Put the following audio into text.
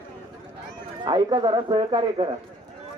ऐका जरा, सहकार्य करा.